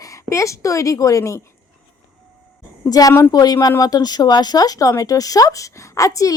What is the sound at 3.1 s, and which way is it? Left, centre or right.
Speech, left.